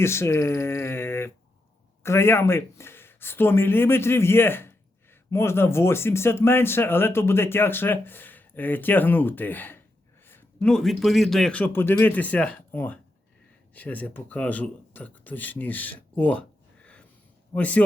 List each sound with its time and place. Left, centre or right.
0.0 s a man's voice: centre